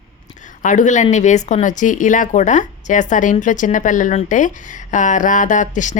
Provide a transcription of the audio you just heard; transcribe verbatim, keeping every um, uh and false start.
అడుగులన్నీ వేసుకొని వచ్చి ఇలా కూడా చేస్తారు. ఇంట్లో చిన్నపిల్లలు ఉంటే రాధా కృష్ణ.